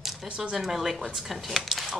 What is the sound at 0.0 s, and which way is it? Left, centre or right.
Speech, centre.